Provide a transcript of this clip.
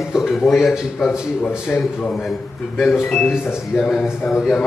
Que voy a Chilpancingo, al centro, me ven los periodistas que ya me han estado llamando.